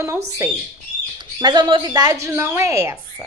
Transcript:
Eu não sei. Mas a novidade não é essa.